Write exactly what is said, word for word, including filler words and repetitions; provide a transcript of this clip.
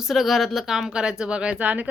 दुसरं घरातलं काम करायचं बघायचं आणि.